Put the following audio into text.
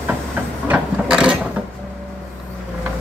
(no speech)